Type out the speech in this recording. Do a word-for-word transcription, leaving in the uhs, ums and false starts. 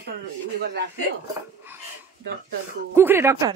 उयो गरेर आएको थियो डक्टरको। कुखुरे डक्टर।